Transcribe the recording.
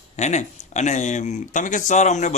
હે ને? અને તમે કે સર અમને.